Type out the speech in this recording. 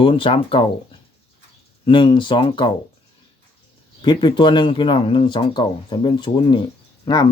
039 129 ผิดไปตัวหนึ่งพี่น้อง 129ถ้าเป็น0นี่งาม